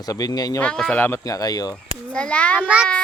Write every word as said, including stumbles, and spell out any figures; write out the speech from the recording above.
Sabihin nga inyo, magpasalamat nga kayo. Salamat.